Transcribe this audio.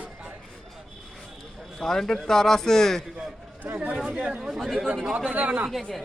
কারেন্টের তার আছে।